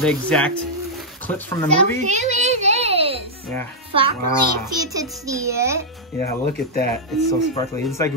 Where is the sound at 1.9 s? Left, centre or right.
Centre.